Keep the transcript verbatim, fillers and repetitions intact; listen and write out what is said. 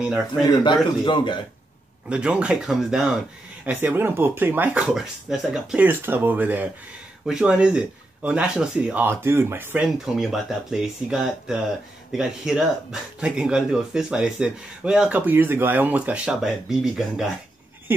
Our friend in Berkeley. Anyway, back to the drone guy. The drone guy comes down. I said, we're gonna go play my course. That's like a players club over there. Which one is it? Oh, National City. Oh, dude, my friend told me about that place. He got, uh, they got hit up, like and got into a fist fight. I said, well, a couple years ago, I almost got shot by a B B gun guy. He